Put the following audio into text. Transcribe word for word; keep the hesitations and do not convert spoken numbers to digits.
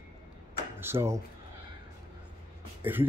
So if you